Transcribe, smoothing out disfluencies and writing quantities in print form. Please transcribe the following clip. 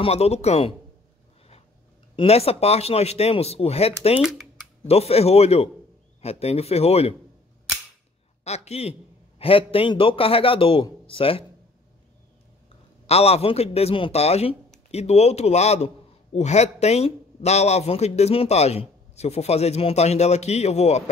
Armador do cão. Nessa parte nós temos o retém do ferrolho. Retém do ferrolho. Aqui, retém do carregador, certo? Alavanca de desmontagem. E do outro lado, o retém da alavanca de desmontagem. Se eu for fazer a desmontagem dela aqui, eu vou